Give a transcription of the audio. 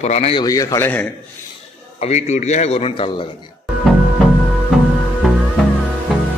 पुराने जो भैया खड़े हैं, अभी टूट गया है, गवर्नमेंट ताला लगा दिया।